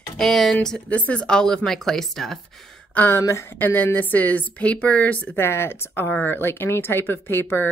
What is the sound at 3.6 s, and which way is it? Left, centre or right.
Speech, left.